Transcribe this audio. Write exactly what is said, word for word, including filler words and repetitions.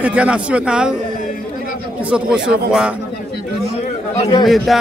International qui sont recevoir médaille.